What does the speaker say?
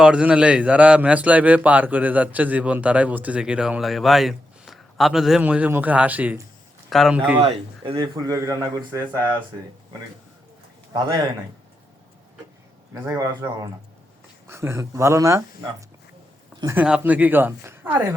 Original এই যারা match লাইফে পার করে যাচ্ছে জীবন, তারাই বুঝতেছে কিরকম লাগে। ভাই, আপনাদের মুখে মুখে হাসি, কারণ কি? না ভাই, এই যে ফুলকপি রান্না করছে, চা আছে, মানে ভাজাই হয় নাই। মেসাই খাবার আসলে ভালো না। ভালো না? না। আপনি কি কন? আরে।